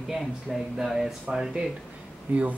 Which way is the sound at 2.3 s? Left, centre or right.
Right.